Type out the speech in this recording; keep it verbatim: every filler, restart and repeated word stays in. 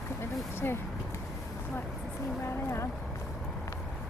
I don't to like to see where they are.